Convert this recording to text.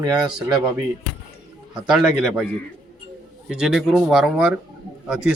या सगळ्या बाबी हाताळल्या गेल्या पाहिजेत की जेणेकरून वारंवार अति.